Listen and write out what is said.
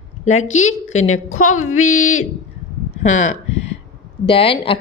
Lagi kena COVID. Dan.